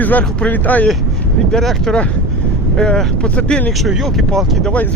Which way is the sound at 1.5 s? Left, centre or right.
Centre.